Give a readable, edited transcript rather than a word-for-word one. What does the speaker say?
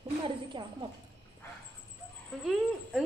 Buma riziki kuma.